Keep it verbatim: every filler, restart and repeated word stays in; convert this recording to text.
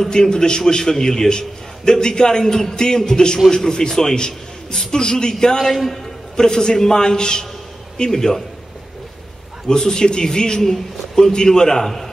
Do tempo das suas famílias, de abdicarem do tempo das suas profissões, de se prejudicarem para fazer mais e melhor. O associativismo continuará.